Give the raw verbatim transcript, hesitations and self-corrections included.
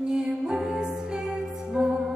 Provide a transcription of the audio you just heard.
Не мыслит зла.